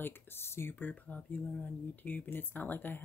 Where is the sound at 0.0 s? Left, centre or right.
Left.